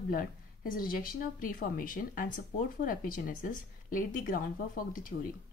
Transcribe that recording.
Blood, his rejection of preformation and support for epigenesis laid the groundwork for the theory.